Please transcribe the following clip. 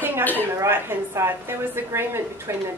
Looking up in the right-hand side, there was agreement between the